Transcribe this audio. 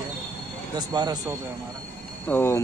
10-12 shop है हमारा। ओ।